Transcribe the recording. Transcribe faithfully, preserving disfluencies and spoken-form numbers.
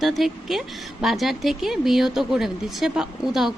থেকে বাজার থেকে বিরত করে দিচ্ছে বা উধাও।